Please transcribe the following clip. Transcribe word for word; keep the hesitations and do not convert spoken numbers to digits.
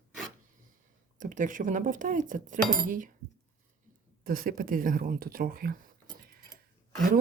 Тобто, якщо вона бовтається, треба їй досипати з ґрунту трохи.